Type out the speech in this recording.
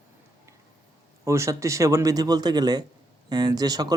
ঔষধটি সেবন বিধি বলতে গেলে যে সকল